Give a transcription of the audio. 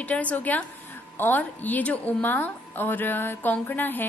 हो गया। और ये जो उमा और कोंकणा है।